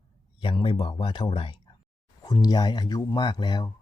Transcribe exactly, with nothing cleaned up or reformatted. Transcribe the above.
ยังไม่บอกว่าเท่าไหร่ คุณยายอายุมากแล้ว